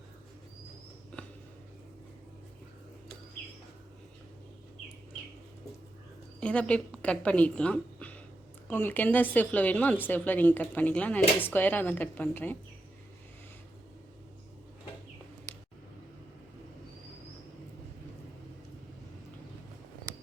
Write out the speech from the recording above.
இதை அப்படியே கட் பண்ணிக்கலாம். உங்களுக்கு எந்த ஷேப்பில் வேணுமோ அந்த ஷேப்பில் நீங்கள் கட் பண்ணிக்கலாம். நான் இன்றைக்கி ஸ்கொயராக தான் கட் பண்ணுறேன்.